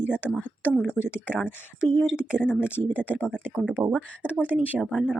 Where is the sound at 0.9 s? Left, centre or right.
Left; by 3.6 s centre.